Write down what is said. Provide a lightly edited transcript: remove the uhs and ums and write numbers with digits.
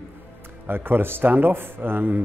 Quite a standoff, and